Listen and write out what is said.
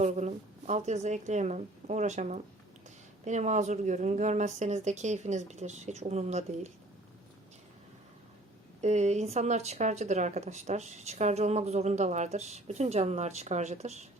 Yorgunum. Altyazı ekleyemem. Uğraşamam. Beni mazur görün. Görmezseniz de keyfiniz bilir. Hiç umurumda değil. İnsanlar çıkarcıdır arkadaşlar. Çıkarcı olmak zorundalardır. Bütün canlılar çıkarcıdır.